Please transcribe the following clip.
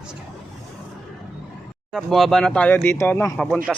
Bumaba na tayo dito, no? Papunta.